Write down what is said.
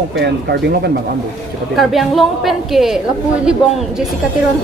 Pen Karbi Anglong pen bang ambu? Karbi Anglong pen ke lapu libong Jessica Teron.